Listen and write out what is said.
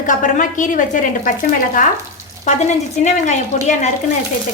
அதுக்கப்புறமா கீறி வச்ச 2 பச்சை மிளகாய், 15 சின்ன வெங்காயம் பொடியாக நறுக்குன்னு சேர்த்து.